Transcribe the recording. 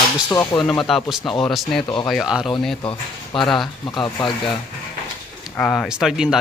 Gusto ako na matapos na oras nito o kaya araw nito para makapag start din tayo.